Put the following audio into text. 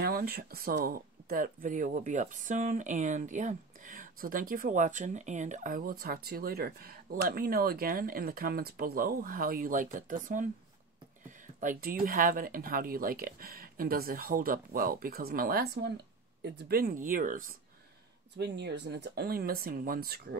Challenge, so that video will be up soon, and yeah. So thank you for watching, and I will talk to you later. Let me know again in the comments below how you liked it, this one. Like, do you have it, and how do you like it? And does it hold up well? Because my last one, it's been years. It's been years, and it's only missing one screw.